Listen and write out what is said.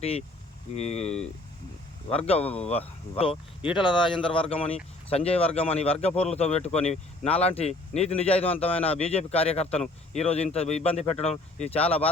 ఈ వర్గ ఈటల రాజేందర్ వర్గం అని, సంజయ్ వర్గం అని వర్గపోరులతో పెట్టుకొని నాలాంటి నీతి నిజాయితీవంతమైన బీజేపీ కార్యకర్తను ఈరోజు ఇంత ఇబ్బంది పెట్టడం ఇది చాలా బాధ.